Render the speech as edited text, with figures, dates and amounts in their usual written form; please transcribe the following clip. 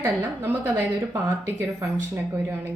അല്ല, നമുക്കതായത് ഒരു പാർട്ടിക്ക് ഒരു ഫംഗ്ഷനൊക്കെ വരുവാണെങ്കിൽ.